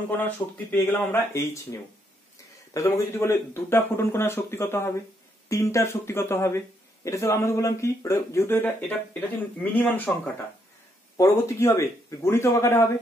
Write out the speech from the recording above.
কণার শক্তি পেয়ে গেলাম আমরা এইচ নিউ। তাই তোমাকে যদি বলে দুটা ফোটন কণার শক্তি কত হবে, তিনটার শক্তি কত হবে, এটা তো আমরা বললাম কি, যেহেতু এটা এটা এটা হচ্ছে মিনিমাম সংখ্যাটা, পরবর্তী কি হবে, গুণিতক আকারে হবে।